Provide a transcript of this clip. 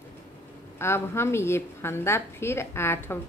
अब हम ये फंदा फिर 8